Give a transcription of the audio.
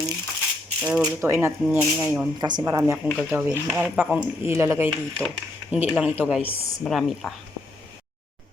Pero lutuin natin yan ngayon kasi marami akong gagawin. Marami pa akong ilalagay dito. Hindi lang ito, guys. Marami pa.